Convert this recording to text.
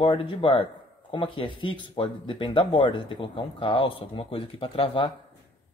Borda de barco. Como aqui é fixo, pode depender da borda, você tem que colocar um calço, alguma coisa aqui para travar.